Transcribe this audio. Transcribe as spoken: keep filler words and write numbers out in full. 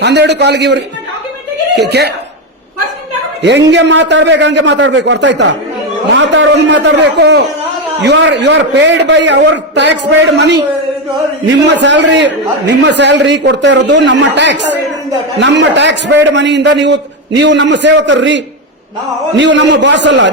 ಹನ್ನೆರಡು ಕಾಲ್ಗೆ ಇವ್ರಿಗೆ K- K- ಹೆಂಗೆ ಮಾತಾಡ್ಬೇಕು ಹಂಗೆ ಮಾತಾಡ್ಬೇಕು, ಅರ್ಥ ಆಯ್ತಾ? ಮಾತಾಡೋದು ಮಾತಾಡ್ಬೇಕು. You are you are paid by our tax paid money. ನಿಮ್ಮ ಸ್ಯಾಲ್ರಿ ನಿಮ್ಮ ಸ್ಯಾಲ್ರಿ ಕೊಡ್ತಾ ಇರೋದು ನಮ್ಮ ಟ್ಯಾಕ್ಸ್ ನಮ್ಮ ಟ್ಯಾಕ್ಸ್ ಪೇಡ್ ಮನಿಯಿಂದ. ನೀವು ನೀವು ನಮ್ಮ ಸೇವಕರ್ರಿ, ನೀವು ನಮ್ಮ ಬಾಸ್ ಅಲ್ಲ.